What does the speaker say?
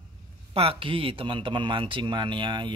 Pagi teman-teman mancing mania.